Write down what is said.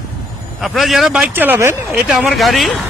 আপনারা যারা বাইক চালাবেন, এটা আমার গাড়ি।